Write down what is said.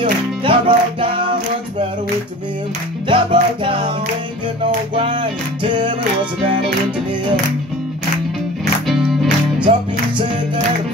Down, broke down, what's the matter with the mill? Down, broke down, can't get no grind. Tell me what's the matter with the mill. Some people said that.